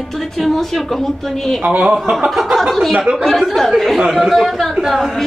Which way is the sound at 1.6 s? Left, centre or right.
Right.